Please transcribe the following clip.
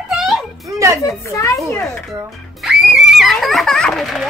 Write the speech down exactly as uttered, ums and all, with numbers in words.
No, What's inside here? Girl. What's inside here?